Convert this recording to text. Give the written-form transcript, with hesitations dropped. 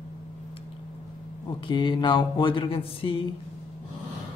Okay, now over there you can see.